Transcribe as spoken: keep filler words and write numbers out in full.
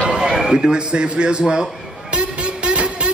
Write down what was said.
We do it safely as well.